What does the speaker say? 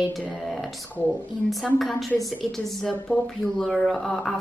At school. In some countries it is popular.